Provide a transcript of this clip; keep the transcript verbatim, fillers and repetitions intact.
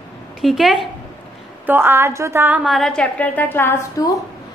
ठीक है, तो आज जो था हमारा चैप्टर था क्लास टू।